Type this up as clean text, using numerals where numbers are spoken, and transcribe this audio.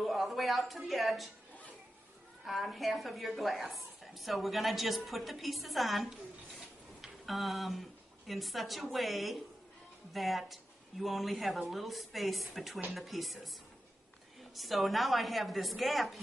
All the way out to the edge on half of your glass. So we're going to just put the pieces on in such a way that you only have a little space between the pieces. So now I have this gap.